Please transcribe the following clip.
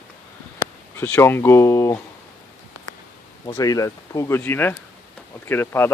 W przeciągu może ile? Pół godziny od kiedy pada.